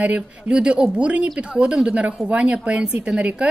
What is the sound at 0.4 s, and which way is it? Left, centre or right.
Speech, centre.